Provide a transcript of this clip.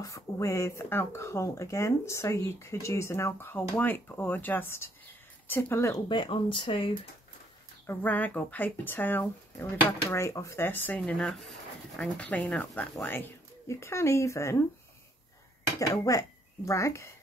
With alcohol again, so you could use an alcohol wipe or just tip a little bit onto a rag or paper towel. It will evaporate off there soon enough and clean up that way. You can even get a wet rag.